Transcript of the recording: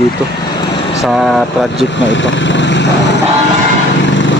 Dito sa project na ito.